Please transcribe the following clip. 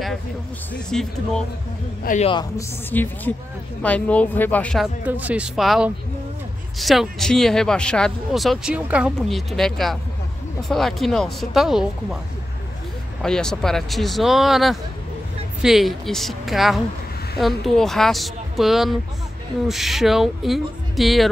O Civic novo. Aí, ó, o Civic mais novo, rebaixado, tanto vocês falam. Celtinha rebaixado. O Celtinha é um carro bonito, né, cara? Vou falar aqui não, você tá louco, mano. Olha essa Paratizona. Fei, esse carro andou raspando no chão inteiro.